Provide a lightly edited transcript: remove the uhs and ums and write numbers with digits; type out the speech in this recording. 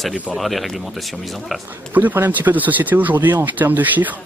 Ça dépendra des réglementations mises en place. Vous pouvez nous parler un petit peu de société aujourd'hui en termes de chiffres?